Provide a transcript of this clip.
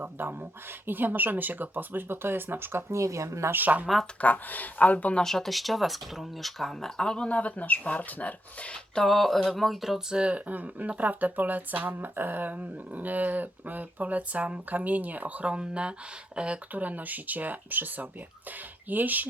W domu i nie możemy się go pozbyć, bo to jest na przykład, nie wiem, nasza matka, albo nasza teściowa, z którą mieszkamy, albo nawet nasz partner. To, moi drodzy, naprawdę polecam kamienie ochronne, które nosicie przy sobie. Jeśli